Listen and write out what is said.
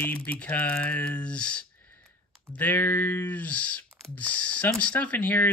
Because there's some stuff in here